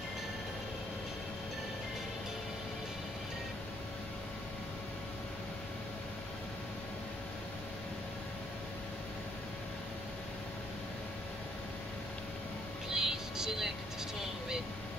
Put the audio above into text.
Please select story.